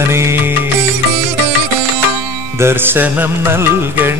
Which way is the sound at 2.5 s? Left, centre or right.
Right.